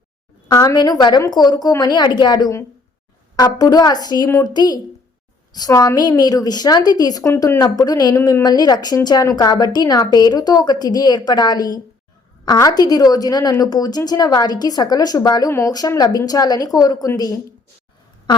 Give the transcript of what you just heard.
ఆమెను వరం కోరుకోమని అడిగాడు. అప్పుడు ఆ శ్రీమూర్తి, స్వామి, మీరు విశ్రాంతి తీసుకుంటున్నప్పుడు నేను మిమ్మల్ని రక్షించాను కాబట్టి నా పేరుతో ఒక తిథి ఏర్పడాలి. ఆ తిథి రోజున నన్ను పూజించిన వారికి సకల శుభాలు, మోక్షం లభించాలని కోరుకుంది.